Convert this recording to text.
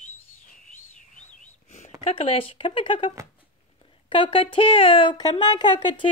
Coco-lish, come on, Coco. Coco 2, come on, Coco 2.